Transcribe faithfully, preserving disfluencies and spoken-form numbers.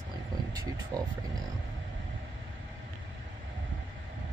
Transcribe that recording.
Only going two twelve right now.